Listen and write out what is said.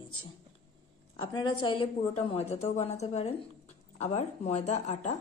আপনারা চাইলে পুরোটা ময়দাতেও বানাতে পারেন, আবার ময়দা আটা।